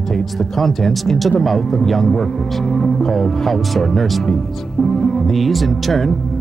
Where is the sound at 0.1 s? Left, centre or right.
Centre.